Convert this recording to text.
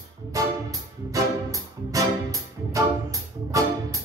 (no speech)